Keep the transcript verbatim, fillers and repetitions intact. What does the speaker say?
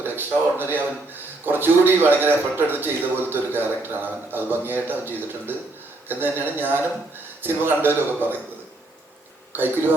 Extra ordinary അവൻ കുറച്ചുകൂടി ഭയങ്കര എഫർട്ട് എടുത്ത് ചെയ്ത പോലത്തെ ഒരു ക്യാരക്ടറാണ് അവൻ. അത് ഭംഗിയായിട്ട് അവൻ ചെയ്തിട്ടുണ്ട് എന്ന് തന്നെയാണ് ഞാനും സിനിമ കണ്ടവരൊക്കെ പറയുന്നത്. കൈക്കൂലി.